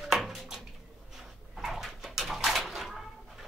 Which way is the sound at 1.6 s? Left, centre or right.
Centre.